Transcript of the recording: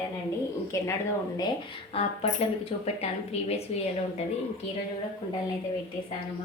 అండి. ఇంకెన్నడదో ఉండే అప్పట్లో మీకు చూపెట్టాను, ప్రీవియస్ వీడియోలో ఉంటుంది. ఇంక ఈరోజు కూడా కుండలను అయితే పెట్టేశాను.